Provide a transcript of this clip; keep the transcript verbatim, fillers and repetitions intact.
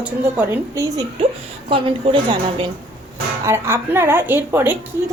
পছন্দ করেন, প্লিজ একটু কমেন্ট করে জানাবেন। আর আপনারা এরপরে কী